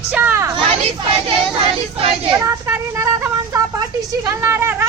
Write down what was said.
शिक्षा झालीच पाहिजे, झालीच पाहिजे. बलात्कारी नराधमांचा पाठीशी घालणाऱ्या.